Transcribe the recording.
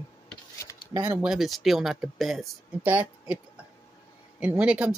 Madame Web is still not the best. In fact, when it comes